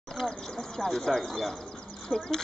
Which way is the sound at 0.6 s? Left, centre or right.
Centre.